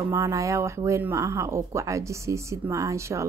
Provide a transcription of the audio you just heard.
Dhamaanaya, wax weyn ma aha oo ku caajisaysid ma aha, insha Allah.